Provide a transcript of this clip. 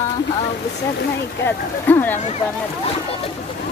Oh, buset, my God. Rame banget.